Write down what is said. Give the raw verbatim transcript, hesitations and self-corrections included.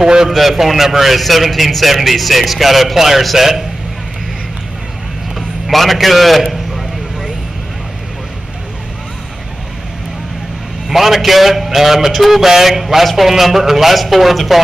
Four of the phone number is seventeen seventy-six. Got a plier set. Monica, Monica, um, a tool bag, last phone number, or last four of the phone.